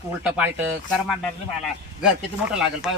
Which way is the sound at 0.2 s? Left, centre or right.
Centre.